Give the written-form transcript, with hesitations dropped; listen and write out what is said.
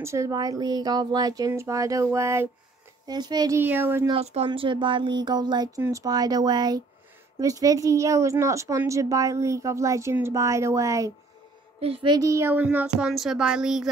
Sponsored by League of Legends, by the way. This video is not sponsored by League of Legends, by the way. This video is not sponsored by League of Legends, by the way. This video is not sponsored by League.